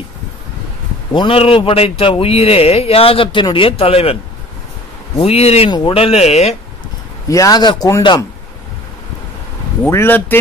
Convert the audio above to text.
உணர்வு படைத்த உயிரே யாகத்தினுடைய தலைவன். உயிரின் உடலே யாக குண்டம். உள்ளத்தின்